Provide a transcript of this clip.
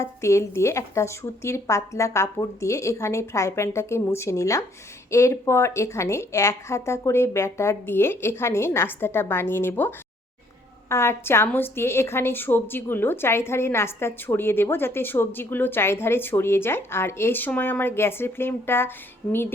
তেল দিয়ে একটা সুতির পাতলা কাপড় দিয়ে এখানে ফ্রাই প্যানটাকে মুছে নিলাম। এরপর এখানে এক হাতা করে ব্যাটার দিয়ে এখানে নাস্তাটা বানিয়ে নেব। আর চামচ দিয়ে এখানে সবজিগুলো চারিধারে নাস্তা ছড়িয়ে দেবো, যাতে সবজিগুলো চারিধারে ছড়িয়ে যায়। আর এই সময় আমার গ্যাসের ফ্লেমটা মিডিয়াম।